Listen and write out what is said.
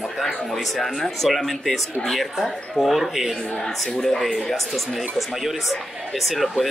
Tal, como dice Ana, solamente es cubierta por el seguro de gastos médicos mayores. Ese lo puede